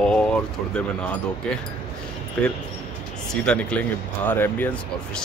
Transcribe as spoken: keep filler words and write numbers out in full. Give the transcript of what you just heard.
और थोड़ी देर में नहा धो के फिर सीधा निकलेंगे बाहर एम्बियंस और फिर।